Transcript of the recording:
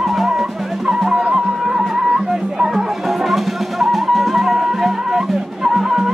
(no speech)